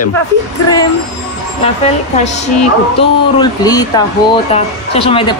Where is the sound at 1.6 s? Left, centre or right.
Centre.